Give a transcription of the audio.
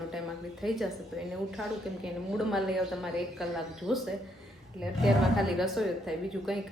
Time આગળ થઈ જશે તો એને ઉઠાડું, કેમ કે એને મૂડમાં લઈ આવતા મારે 1 કલાક જોશે. એટલે અત્યારમાં ખાલી રસોઈ જ થાય, બીજું કંઈ.